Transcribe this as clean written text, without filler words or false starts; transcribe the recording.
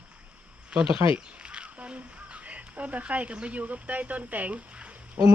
ต้นตะไคร้ ต้นตะไคร้ก็มาอยู่กับใต้ต้นแตง